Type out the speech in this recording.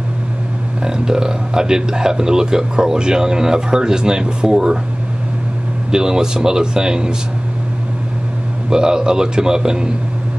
And I did happen to look up Carl Jung, and I've heard his name before dealing with some other things, but I looked him up, and